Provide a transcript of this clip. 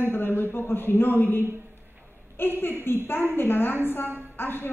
Dentro de muy poco Ginóbili. Este titán de la danza ha llevado